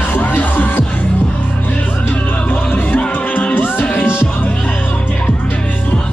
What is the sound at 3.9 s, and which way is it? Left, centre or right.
Music, left.